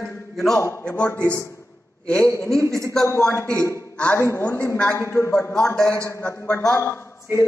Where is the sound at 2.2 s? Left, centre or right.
Left.